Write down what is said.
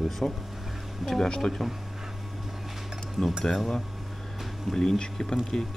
Сок. У тебя что, Тём? Нутелла, блинчики, панкейки.